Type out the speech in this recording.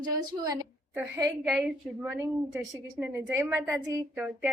જાઉં છું અને તો હે guys, good morning, જય શ્રી કૃષ્ણ અને જય માતાજી. તો અત્યારે